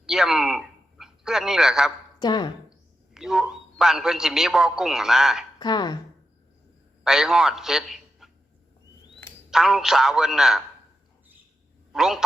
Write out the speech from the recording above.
เยี่ยมเพื่อนนี่แหละครับ จ้า อยู่บ้านเพิ่นสิมีบ่อกุ้งอะนะ ค่ะ ไปฮอดเสร็จ ทั้งลูกสาวเพิ่นน่ะ ลง